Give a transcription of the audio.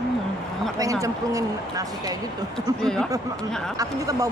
Pengen cemplungin nasi kayak gitu. Iya ya. Aku juga bau.